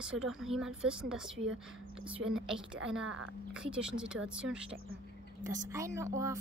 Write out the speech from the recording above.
Es soll doch noch niemand wissen, dass wir in echt einer kritischen Situation stecken. Das eine Ohr.